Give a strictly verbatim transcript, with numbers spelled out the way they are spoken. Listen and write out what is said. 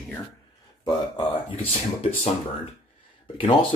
Here, but uh, you can see I'm a bit sunburned. But you can also